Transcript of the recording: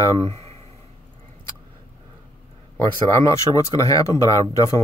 Like I said, I'm not sure what's going to happen, but I definitely